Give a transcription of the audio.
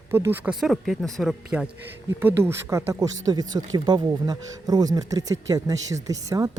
Подушка 45 на 45. І подушка також 100% бавовна, розмір 35 на 60.